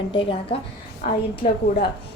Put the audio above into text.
అంటే కనుక ఆ ఇంట్లో కూడా.